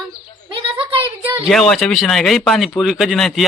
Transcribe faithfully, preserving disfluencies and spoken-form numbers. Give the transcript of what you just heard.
मी तर सकाळी जेवले. जेवाच्या विषय नाही काही, पाणीपुरी कधी नाही ती.